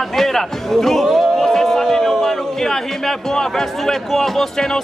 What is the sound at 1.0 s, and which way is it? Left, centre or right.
Speech, centre.